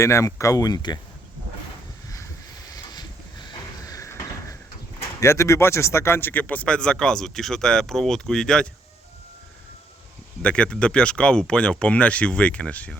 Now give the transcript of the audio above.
Йдем кавуньки. Я тобі бачив стаканчики по спецзаказу, ті, що те проводку їдять. Так я ти доп'єш каву, поняв, помнеш і викинеш його.